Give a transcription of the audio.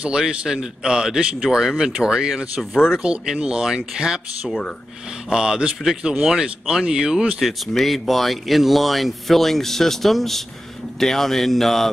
The latest addition to our inventory, and it's a vertical inline cap sorter. This particular one is unused. It's made by Inline Filling Systems down in